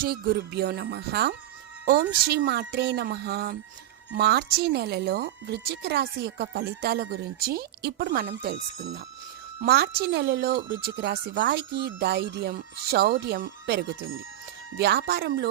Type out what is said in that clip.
శ్రీ గురుభ్యో నమః. ఓం శ్రీ మాత్రే నమః. మార్చి నెలలో వృశ్చిక రాశి యొక్క ఫలితాల గురించి ఇప్పుడు మనం తెలుసుకుందాం. మార్చి నెలలో వృశ్చిక రాశి వారికి ధైర్యం, శౌర్యం పెరుగుతుంది. వ్యాపారంలో